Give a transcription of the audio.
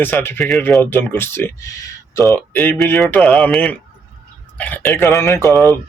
Certificate অর্জন করছি। তো এই ভিডিওটা আমি এই কারণে করার।